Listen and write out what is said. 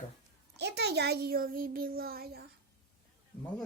Это я ее выбираю. Молодець.